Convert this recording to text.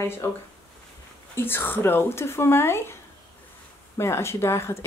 Hij is ook iets groter voor mij. Maar ja, als je daar gaat